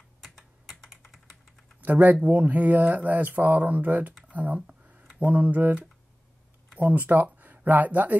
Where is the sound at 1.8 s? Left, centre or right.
Right.